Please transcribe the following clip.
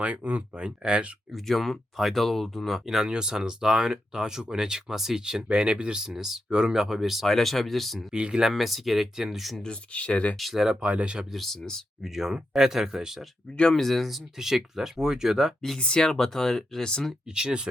Unutmayın. Eğer videomun faydalı olduğuna inanıyorsanız daha çok öne çıkması için beğenebilirsiniz, yorum yapabilirsiniz, paylaşabilirsiniz. Bilgilenmesi gerektiğini düşündüğünüz kişilere paylaşabilirsiniz videomu. Evet arkadaşlar, videomu izlediğiniz için teşekkürler. Bu videoda bilgisayar bataryasının içini